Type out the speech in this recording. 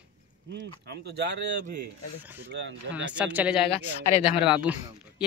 हम तो जा रहे हैं अभी। हाँ, सब चले जाएगा। अरे हमारे बाबू। ये।